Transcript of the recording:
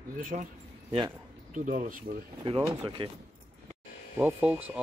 This one? Yeah. $2, brother. $2? Okay. Well, folks,